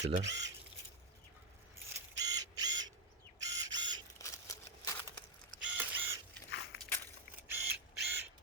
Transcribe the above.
Ettiler.